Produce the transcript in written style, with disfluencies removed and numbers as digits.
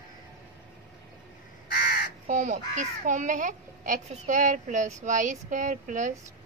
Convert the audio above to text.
Form of, किस form में है, x square plus y square plus।